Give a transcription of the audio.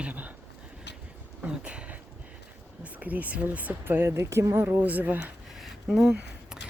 От. Скрізь велосипедики, морозива. Ну,